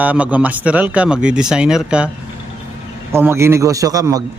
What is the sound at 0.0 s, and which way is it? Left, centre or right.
Speech, centre.